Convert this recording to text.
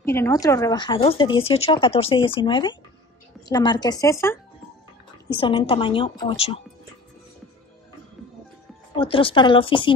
Miren, otros rebajados de 18 a 14.19. La marca es esa y son en tamaño 8. Otros para la oficina.